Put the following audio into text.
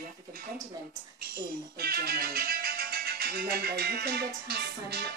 African continent in Germany. Remember, you can get Hassan.